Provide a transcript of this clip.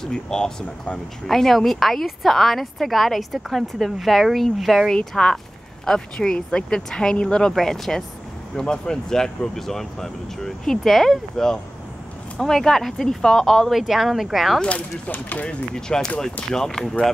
To be awesome at climbing trees. I know, me, I used to, honest to God, I used to climb to the very, very top of trees, like the tiny little branches. You know, my friend Zach broke his arm climbing a tree. He did? He fell. Oh my God, did he fall all the way down on the ground? He tried to do something crazy. He tried to like jump and grab